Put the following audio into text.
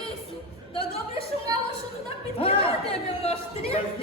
Та добре, що мала що туди підкидати, аби вона штрих.